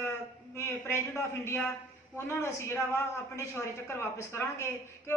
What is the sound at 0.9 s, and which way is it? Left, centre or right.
A man's voice, left.